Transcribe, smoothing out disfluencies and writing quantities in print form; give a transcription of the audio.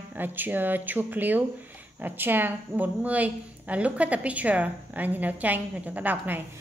Chu Cliu, trang 40. Look at the picture, nhìn vào tranh và chúng ta đọc này.